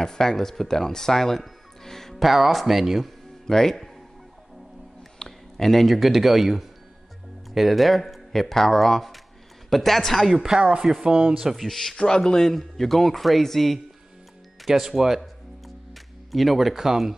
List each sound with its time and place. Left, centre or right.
0.0 s speech: centre
2.2 s speech: centre
3.4 s speech: centre
5.2 s a sound: centre
5.9 s speech: centre
10.3 s speech: centre
10.6 s speech: right
10.9 s speech: centre
11.5 s speech: centre
12.0 s speech: left; by 13.7 s centre
14.6 s speech: centre